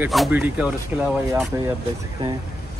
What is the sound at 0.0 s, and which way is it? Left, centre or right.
Speech, centre.